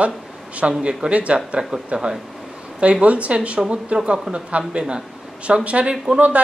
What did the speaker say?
সঙ্গে করে যাত্রা করতে হয়। তাই বলছেন সমুদ্র কখনো থামবে না, সংসারের কোনো।